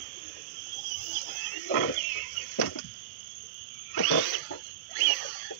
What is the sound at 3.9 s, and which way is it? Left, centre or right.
Wild animals, left.